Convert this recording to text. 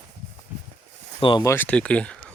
О, бачите, який.